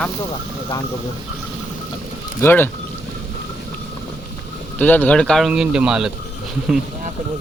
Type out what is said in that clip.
आणतो का? आणतो. गड तुझ्यात घड काढून घेईन ते मालक. असं बोल.